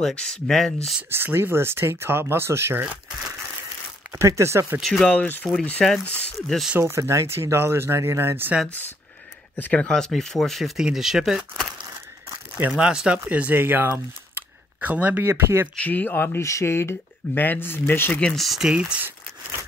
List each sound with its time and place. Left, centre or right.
0.0 s speech: centre
1.1 s speech: right
4.4 s speech: right
4.8 s speech: centre
5.1 s speech: left
6.8 s speech: right
9.6 s speech: centre
10.6 s speech: centre
12.7 s speech: centre
13.2 s speech: right
15.7 s speech: left
17.3 s speech: left
18.4 s speech: centre
18.7 s speech: centre